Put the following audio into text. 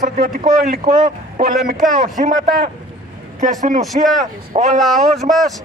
Στρατιωτικό υλικό, πολεμικά οχήματα και στην ουσία ο λαός μας.